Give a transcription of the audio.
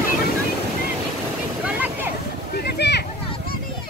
ঠিক আছে।